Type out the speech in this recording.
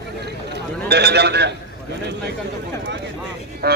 द्या, द्या, द्या.